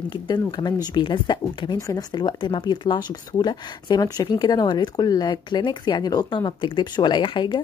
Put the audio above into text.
جدا، وكمان مش بيلزق، وكمان في نفس الوقت ما بيطلعش بسهولة زي ما أنتم شايفين كده. أنا وريتكم الكلينكس، يعني القطنه ما بتكدبش ولا اي حاجة.